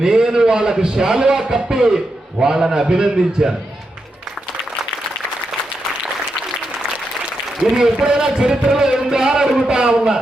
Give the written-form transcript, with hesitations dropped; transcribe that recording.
నేను వాళ్ళకు శాలువా కప్పి వాళ్ళని అభినందించాను. ఇది ఎప్పుడైనా చరిత్రలో ఉందా అని అడుగుతా ఉన్నా.